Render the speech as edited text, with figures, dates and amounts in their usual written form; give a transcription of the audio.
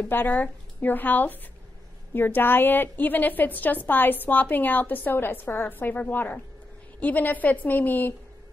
Better your health, your diet, even if it's just by swapping out the sodas for flavored water. Even if it's maybe